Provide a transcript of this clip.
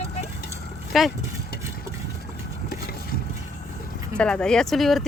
काय? चला आता या चुलीवरती.